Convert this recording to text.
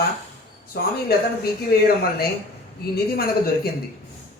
స్వామి లతను పీకివేయడం వల్లనే ఈ నిధి మనకు దొరికింది.